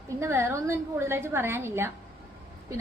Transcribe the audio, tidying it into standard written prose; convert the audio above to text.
പിന്നെ വേറെ ഒന്നും എനിക്ക് കൂടുതലായിട്ട് പറയാനില്ല. പിന്നെ.